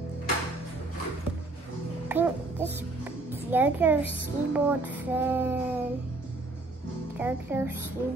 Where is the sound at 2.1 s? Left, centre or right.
Centre.